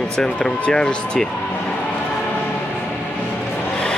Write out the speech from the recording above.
Центром тяжести.